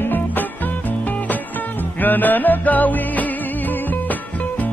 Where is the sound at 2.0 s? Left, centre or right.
Left.